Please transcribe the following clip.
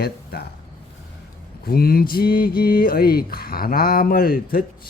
했다. 궁지기의 간암을 듣지.